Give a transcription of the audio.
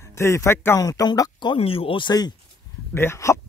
Thì phải cần trong đất có nhiều oxy để hấp.